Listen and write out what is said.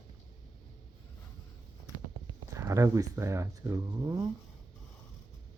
잘하고 있어요, 아주.